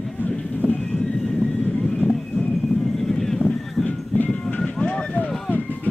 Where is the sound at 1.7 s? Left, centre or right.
Left.